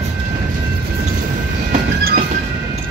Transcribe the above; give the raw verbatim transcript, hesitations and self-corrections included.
(no speech)